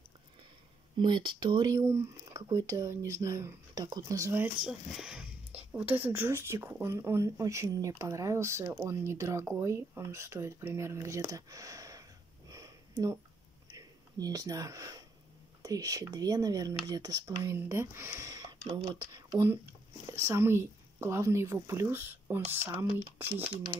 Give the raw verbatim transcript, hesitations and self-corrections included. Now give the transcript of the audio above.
Mad Thorium, какой-то, не знаю, так вот называется. Вот этот джойстик, он, он очень мне понравился, он недорогой, он стоит примерно где-то, ну, не знаю, тысячи две, наверное, где-то с половиной, да? Ну вот, он самый главный его плюс, он самый тихий.